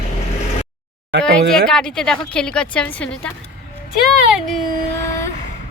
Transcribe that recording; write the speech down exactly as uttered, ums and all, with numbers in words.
তো এই যে গাড়িতে দেখো খেলি করছে আমি শুনুটা। জানু।